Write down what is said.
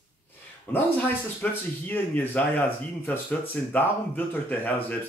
Und dann heißt es plötzlich hier in Jesaja 7, Vers 14, darum wird euch der Herr selbst